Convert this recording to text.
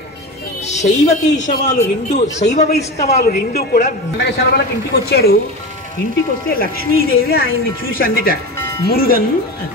శైవ కేశవాలు రెండు, శైవ వైష్ణవాలు రెండు కూడా పండగ సెలవులకు ఇంటికి వచ్చాడు. ఇంటికి వస్తే లక్ష్మీదేవి ఆయన్ని చూసి అందిట, మురుగన్.